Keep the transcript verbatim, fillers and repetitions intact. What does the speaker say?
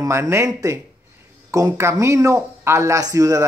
Permanente con camino a la ciudadanía.